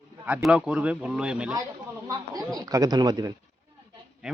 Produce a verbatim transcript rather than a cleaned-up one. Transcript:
আর দিলেও করবে বললো এমএলএ। কাকে ধন্যবাদ দিবেন?